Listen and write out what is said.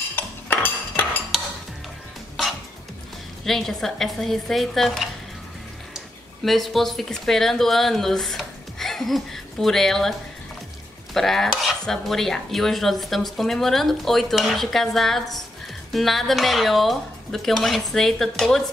Gente, essa receita, meu esposo fica esperando anos por ela pra saborear. E hoje nós estamos comemorando 8 anos de casados. Nada melhor do que uma receita toda